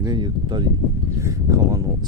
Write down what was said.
ね、ゆったり川の。